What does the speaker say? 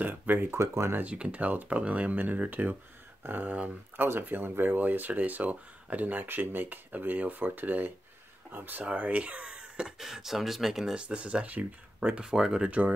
A very quick one, as you can tell, it's probably only a minute or two. I wasn't feeling very well yesterday, so I didn't actually make a video for today. I'm sorry. So I'm just making this. This is actually right before I go to